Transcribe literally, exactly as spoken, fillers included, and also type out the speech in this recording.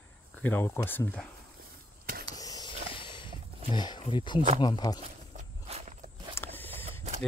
그게 나올 것 같습니다. 네, 우리 풍성한 밭.